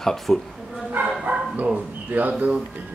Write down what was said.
Hard food. No, the other.